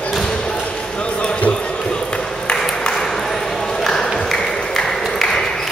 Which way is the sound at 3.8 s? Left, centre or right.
Centre.